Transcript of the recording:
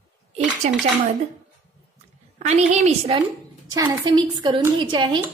1 चमचा मध आणि हे मिश्रण छान असे मिक्स करून घ्यायचे आहे.